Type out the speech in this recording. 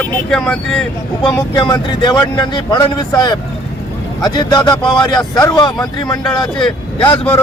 मुख्यमंत्री, उपमुख्यमंत्री देवेंद्रजी फडणवीस साहेब, अजितदादा पवार या सर्व मंत्रिमंडळाचे, त्याचबरोबर.